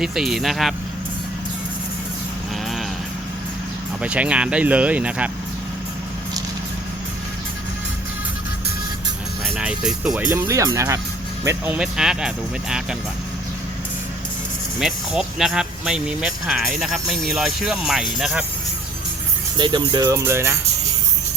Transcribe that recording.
ที่ 4 นะครับ เอาไปใช้งานได้เลยนะครับ ภายในสวยๆเลี่ยมๆนะครับ เม็ดองเม็ดอาร์คอ่ะดูเม็ดอาร์คกันก่อน เม็ดครบนะครับ ไม่มีเม็ดหายนะครับ ไม่มีรอยเชื่อมใหม่นะครับ ได้เดิมๆเลยนะ